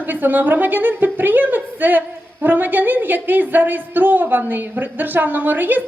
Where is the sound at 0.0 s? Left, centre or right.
Right.